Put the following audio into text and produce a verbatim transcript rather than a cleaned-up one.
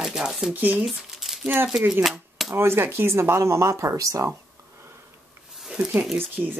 I got some keys. Yeah, I figured, you know, I've always got keys in the bottom of my purse, so who can't use keys?